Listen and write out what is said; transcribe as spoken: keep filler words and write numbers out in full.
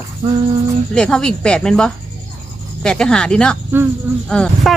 อืม เลขเขาวิ่งแปดแม่นบ่ แปดก็หาดีเนาะ อืมอืม เออ